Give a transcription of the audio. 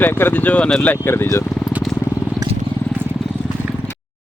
કરી દેજો અને લાઈક કરી દેજો.